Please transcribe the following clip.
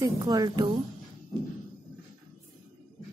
Equal to.